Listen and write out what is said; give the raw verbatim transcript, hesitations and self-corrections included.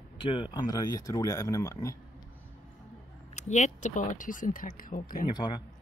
Och andra jätteroliga evenemang. Jättebra, tusen tack, Håkan. Ingen fara.